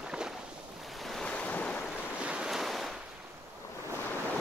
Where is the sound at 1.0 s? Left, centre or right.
Centre.